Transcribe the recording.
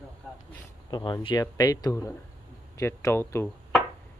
Nó còn chia bé tu rồi, chia trâu tu.